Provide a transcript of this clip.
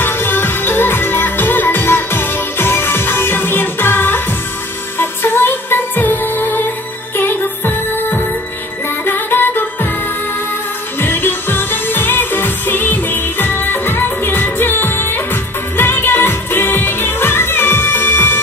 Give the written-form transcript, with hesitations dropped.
울랄라 울랄라 baby. 아, 너무 예뻐. 갇혀있던 틀 깨고서 날아가고파. 누구보다 내 자신을 더 아껴줄 내가 되길 원해.